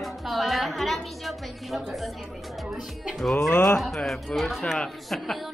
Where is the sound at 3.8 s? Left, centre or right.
Centre.